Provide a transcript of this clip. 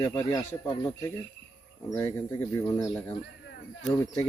ব্যাপারী আসে পাবনা থেকে, আমরা এখান থেকে বিভিন্ন এলাকা জমির থেকে।